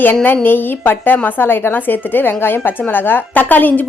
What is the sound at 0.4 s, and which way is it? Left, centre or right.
A woman's voice, left.